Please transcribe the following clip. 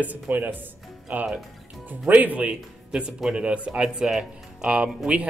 Disappoint us, gravely disappointed us, I'd say. We